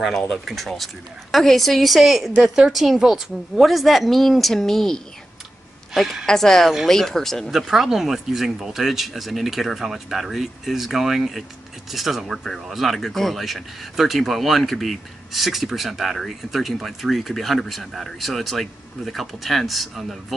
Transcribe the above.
Run all the controls through there. Okay, so you say the 13 volts. What does that mean to me? Like, as a layperson? The problem with using voltage as an indicator of how much battery is going, it just doesn't work very well. It's not a good correlation. 13.1 could be 60% battery, and 13.3 could be 100% battery. So it's like with a couple tenths on the